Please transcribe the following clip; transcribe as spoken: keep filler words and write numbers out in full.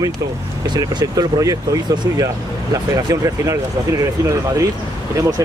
Momento que se le presentó el proyecto hizo suya la Federación Regional de Asociaciones de Vecinos de Madrid. Tenemos.